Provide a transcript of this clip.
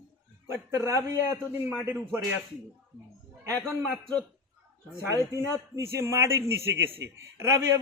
রাবিয়া এতদিন মাটির উপরে আছিল, এখন মাত্র 3.5 হাত নিচে মাটির নিচে গেছে। রাবিয়া।